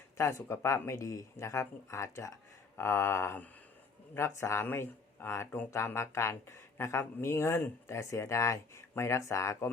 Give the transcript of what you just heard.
ถ้าสุขภาพไม่ดีนะครับ อาจจะ รักษาไม่ ตรงตามอาการนะครับ มีเงินแต่เสียดายไม่รักษาก็